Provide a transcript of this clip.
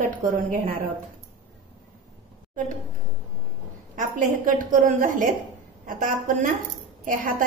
Cut करून घेणार आहोत. आपले हे कट करून झालेत. आता आपण ना हे हाता.